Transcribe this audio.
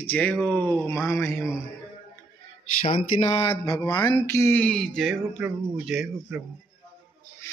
जय हो महामहिम शांतिनाथ भगवान की जय हो प्रभु, जय हो प्रभु।